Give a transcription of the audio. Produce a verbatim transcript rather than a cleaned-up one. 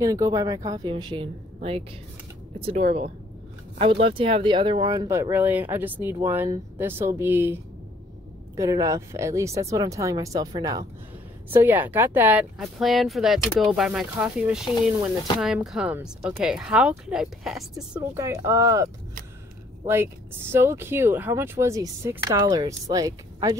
Gonna go buy my coffee machine. Like, it's adorable. I would love to have the other one, but really, I just need one. This will be good enough. At least that's what I'm telling myself for now. So yeah, got that. I plan for that to go by my coffee machine when the time comes. Okay, how could I pass this little guy up? Like, so cute. How much was he? six dollars. Like, I just